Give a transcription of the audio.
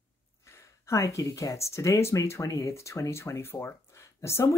Hi, kitty cats. Today is May 28th, 2024. Now, some